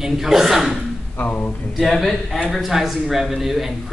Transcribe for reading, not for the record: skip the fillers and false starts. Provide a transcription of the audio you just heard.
Income summary. Oh, okay. Debit advertising revenue and